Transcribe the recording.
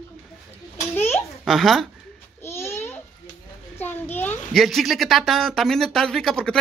Luis. Ajá. Y también. Y el chicle que está también está rica porque trae.